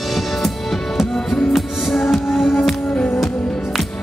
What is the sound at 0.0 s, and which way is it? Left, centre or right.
Music, centre.